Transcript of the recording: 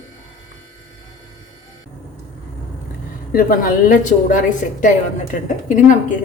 ഇതിപ്പോൾ നല്ല ചൂടാറി സെറ്റായി വന്നിട്ടുണ്ട്. ഇനി നമുക്ക്